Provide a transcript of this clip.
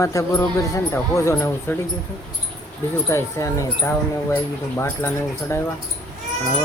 માથે બરોબર છે ને, તો હોજો ને એવું ચડી ગયું હતું. બીજું કાંઈ છે નહીં. તાવ ને એવું આવી ગયું હતું, બાટલા ને એવું ચડાવ્યા, પણ હવે.